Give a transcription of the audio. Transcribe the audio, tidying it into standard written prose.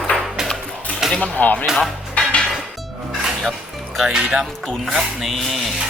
อันนี้มันหอมนี่เนาะ นี่ครับ ไก่ดำตุ๋นครับนี่